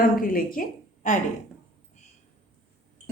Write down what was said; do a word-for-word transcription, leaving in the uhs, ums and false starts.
നമുക്കിതിലേക്ക് ആഡ് ചെയ്യാം.